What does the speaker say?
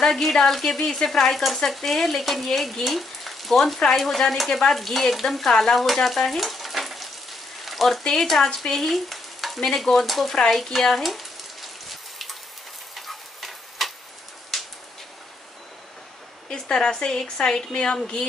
घी डाल के भी इसे फ्राई कर सकते हैं, लेकिन ये घी गोंद फ्राई हो जाने के बाद घी एकदम काला हो जाता है। और तेज आंच पे ही मैंने गोंद को फ्राई किया है। इस तरह से एक साइड में हम घी